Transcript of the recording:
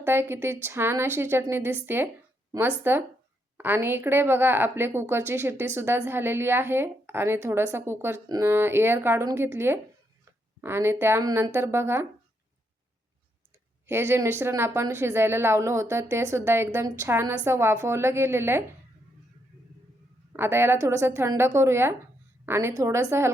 किती छान अशी चटणी दिसते, मस्त. आणि इकडे बघा, आपले कुकरची शिट्टीसुद्धा झालेली आहे आणि थोडासा कुकर एअर काढून घेतली आहे. आणि त्यानंतर बघा, हे जे मिश्रण आपण शिजायला लावलं होतं ते सुद्धा एकदम छान असं वाफवलं गेलेलं आहे. आता याला थोडंसं थंड करूया आणि थोडंसं.